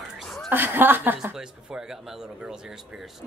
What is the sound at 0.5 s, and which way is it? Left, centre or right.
Speech, right.